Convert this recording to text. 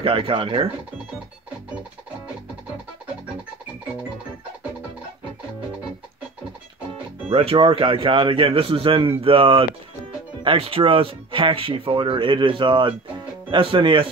Icon here. RetroArch icon. Again, this is in the Extras Hakchi folder. It is SNES